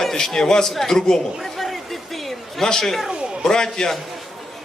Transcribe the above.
Точнее, вас к другому. Наши братья.